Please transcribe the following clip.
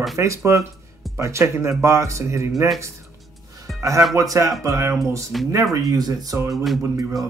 Our Facebook by checking that box and hitting next. I have WhatsApp, but I almost never use it, so it really wouldn't be relevant.